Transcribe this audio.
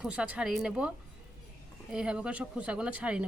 খোসা ছাড়িয়ে নেব, এইভাবে করে সব খোসাগুলো ছাড়িয়ে নেব।